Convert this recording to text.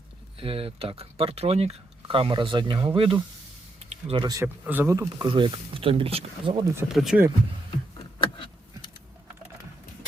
Так, парктронік, камера заднього виду. Зараз я заведу, покажу, як автомобільчик заводиться, працює.